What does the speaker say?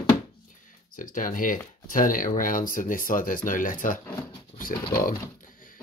So it's down here. Turn it around so on this side there's no letter, obviously at the bottom.